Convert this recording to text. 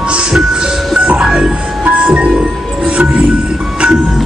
6, 5, 4, 3, 2.